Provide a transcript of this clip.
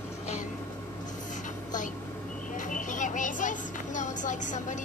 And like They get raises? No, it's like somebody.